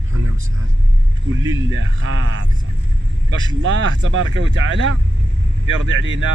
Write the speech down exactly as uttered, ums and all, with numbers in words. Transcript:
سبحانه وتعالى. تكون لله خالصة باش الله تبارك وتعالى يرضي علينا.